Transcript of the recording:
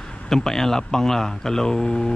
Tempat yang lapang lah. Kalau